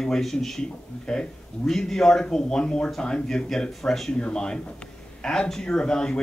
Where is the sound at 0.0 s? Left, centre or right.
Centre.